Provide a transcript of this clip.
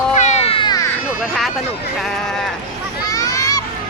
สนุกนะคะ สนุกค่ะ